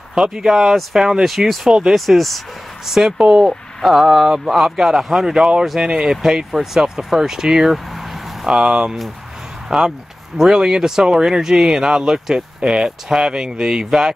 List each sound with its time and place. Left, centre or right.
0.1 s speech: centre
1.7 s speech: centre
2.0 s speech: centre
2.9 s speech: centre
3.8 s speech: centre
6.2 s speech: centre
7.7 s vehicle: centre
8.5 s speech: right
9.7 s speech: centre